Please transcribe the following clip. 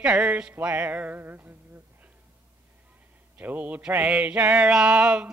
Square to treasure of.